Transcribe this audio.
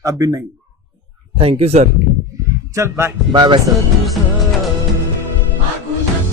अब भी नहीं. Thank you sir. चल, bye. Bye bye sir.